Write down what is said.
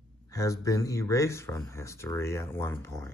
has been erased from history at one point.